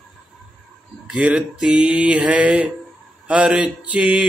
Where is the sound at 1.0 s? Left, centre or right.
Centre.